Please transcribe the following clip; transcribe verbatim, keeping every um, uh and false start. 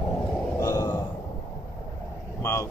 Uh, my.